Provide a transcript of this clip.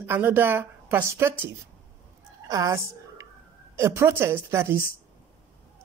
Another perspective as a protest that is.